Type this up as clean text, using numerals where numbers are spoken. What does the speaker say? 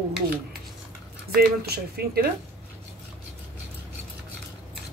زي ما أنتم شايفين كده.